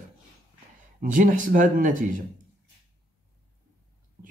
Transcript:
نجي نحسب هاد النتيجة.